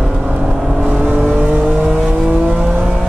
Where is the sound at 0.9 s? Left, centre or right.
Right.